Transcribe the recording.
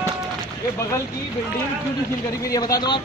ये बगल की बिल्डिंग क्यों नहीं सील करी, फिर ये बता दो आप।